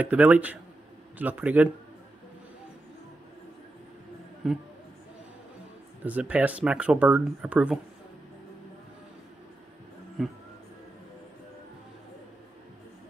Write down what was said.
Like the village? Does it look pretty good? Does it pass Maxwell Bird approval?